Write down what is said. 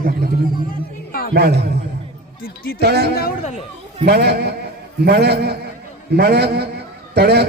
म्हटलं तुम्ही? माळ्यात, तळ्यात, मळ्यात, मळ्यात, मळ्यात, तळ्यात.